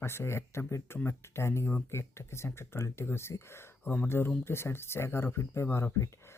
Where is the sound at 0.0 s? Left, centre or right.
Left.